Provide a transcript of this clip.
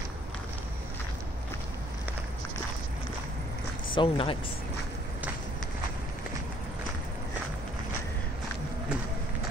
So nice.